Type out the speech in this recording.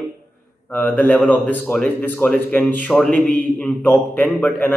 The level of this college. This college can surely be in top 10, but